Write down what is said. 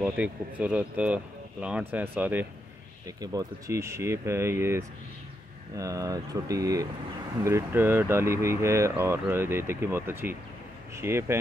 बहुत ही खूबसूरत प्लांट्स हैं सारे। देखिए बहुत अच्छी शेप है, ये छोटी ग्रिड डाली हुई है और ये देखिए बहुत अच्छी शेप है।